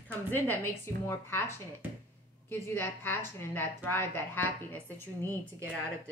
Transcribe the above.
comes in that makes you more passionate, gives you that passion and that thrive, that happiness that you need to get out of